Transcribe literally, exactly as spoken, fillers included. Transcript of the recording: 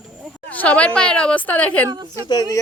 সবাই পায়ের অবস্থা দেখেন।